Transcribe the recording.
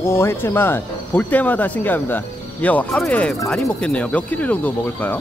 했지만 볼 때마다 신기합니다. 이야, 하루에 많이 먹겠네요. 몇 킬로 정도 먹을까요?